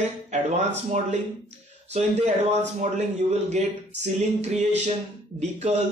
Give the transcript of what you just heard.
Advanced modeling. So in the advanced modeling you will get ceiling creation, decal.